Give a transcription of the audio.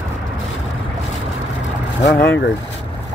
They're hungry.